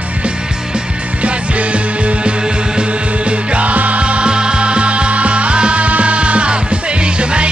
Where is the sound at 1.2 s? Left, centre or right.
Right.